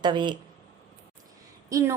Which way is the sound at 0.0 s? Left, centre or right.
Centre.